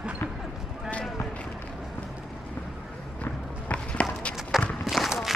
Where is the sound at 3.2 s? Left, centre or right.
Left.